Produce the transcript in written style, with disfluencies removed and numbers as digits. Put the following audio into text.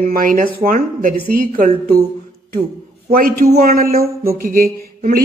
Minus 1, that is equal to 2. Y 2 ആണല്ലോ. നോക്കിക്കേ, നമ്മൾ.